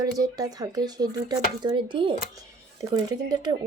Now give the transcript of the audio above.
যেটা থাকে সেই দুইটার ভিতরে দিয়ে দেখুন, এটা কিন্তু একটা।